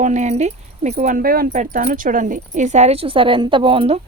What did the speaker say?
ఉన్నాయండి. మీకు one by one పెడతాను చూడండి. ఈ శారీ చూసారా ఎంత బాగుందో.